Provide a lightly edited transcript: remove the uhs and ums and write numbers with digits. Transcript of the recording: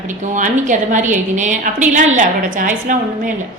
பிடிக்கும், அன்னைக்கு அது மாதிரி எழுதினேன் அப்படிலாம் இல்லை. அவரோட சாய்ஸ்லாம் ஒன்றுமே இல்லை.